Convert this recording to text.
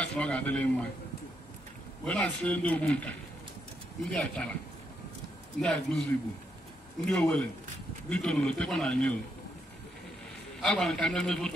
Sị na ọ ga-adịrị mma, wee na-asị ndị Ogbunka, ndị Achara, ndị Agụlụzigbo, ndị Owere, biko nụrụ tekwa na anyị o. A gwara ka mmemme vote.